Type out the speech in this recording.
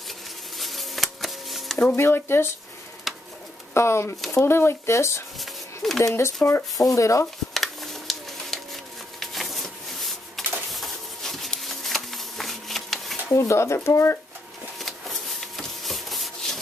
It'll be like this. Fold it like this. Then this part, fold it up. Fold the other part.